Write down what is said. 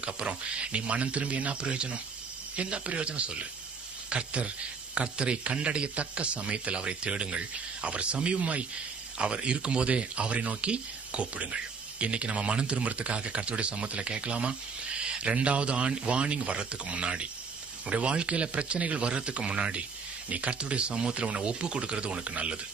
அப்புறம் நீ மனம் திரும்பி என்ன பிரயோஜனம்? என்ன பிரயோஜனம் சொல்லு? கர்த்தரை கண்டடையத்தக்க சமயத்தில் அவரை தேடுங்கள். அவர் சமீபமாய் அவர் இருக்கும்போதே அவரை நோக்கி கூப்பிடுங்கள். இன்னைக்கு நம்ம மனம் திரும்புறதுக்காக கர்த்தருடைய சமூகத்துல கேட்கலாமா? ரெண்டாவது வார்னிங் வர்றதுக்கு முன்னாடி, உன்னுடைய வாழ்க்கையில பிரச்சனைகள் வர்றதுக்கு முன்னாடி நீ கர்த்தருடைய சமூகத்துல உன்னை ஒப்பு கொடுக்கறது உனக்கு நல்லது.